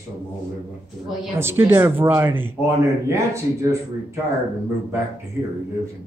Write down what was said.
Of them all live up there. Well, yeah. That's good to have variety. Oh, and then Yancey just retired and moved back to here. He lives in